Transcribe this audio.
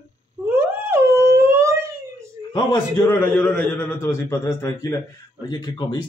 Uy, sí. Aguas, llorona, llorona, llorona, no te vas a ir para atrás, tranquila. Oye, ¿qué comiste?